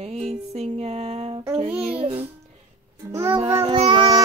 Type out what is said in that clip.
Chasing after you, no matter what.